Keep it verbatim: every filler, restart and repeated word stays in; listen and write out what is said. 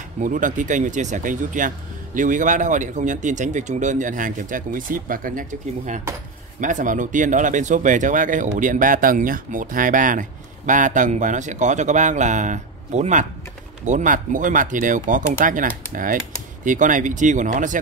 Một nút đăng ký kênh và chia sẻ kênh giúp cho em. Lưu ý các bác đã gọi điện không nhắn tin, tránh việc trùng đơn, nhận hàng, kiểm tra cùng với ship và cân nhắc trước khi mua hàng. Mã sản phẩm đầu tiên đó là bên shop về cho các bác cái ổ điện ba tầng nhá, một hai ba này, ba tầng và nó sẽ có cho các bác là bốn mặt, bốn mặt, mỗi mặt thì đều có công tắc như này. Đấy. Thì con này vị trí của nó nó sẽ